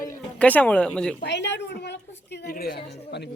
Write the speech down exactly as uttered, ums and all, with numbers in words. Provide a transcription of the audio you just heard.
कशामुळं म्हणजे? पहिला रोड मला कुस्ती करायची.